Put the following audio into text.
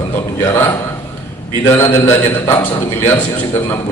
Tahun penjara. Pidana dendanya tetap 1 miliar subsidiar 6 bulan.